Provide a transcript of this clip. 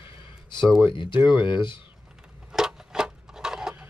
So what you do is